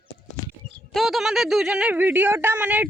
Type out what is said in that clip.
তো তোমাদের দুজনের ভিডিওটা মানে।